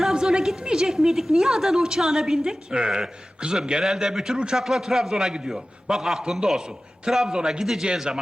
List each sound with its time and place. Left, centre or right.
0.0 s a woman's voice: centre
4.6 s a woman's voice: centre